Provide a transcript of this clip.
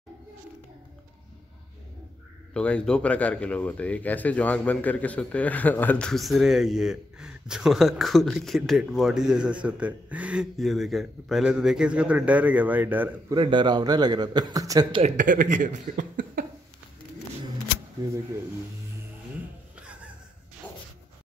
तो गाइस दो प्रकार के लोग होते हैं, एक ऐसे जो आंख बंद करके सोते हैं और दूसरे है ये जो आंख खोल के डेड बॉडी जैसा सोते हैं। ये देखे, पहले तो देखे इसको तो डर गए भाई, डर पूरा डरावना लग रहा था, कुछ अंदर डर गए। ये देखे।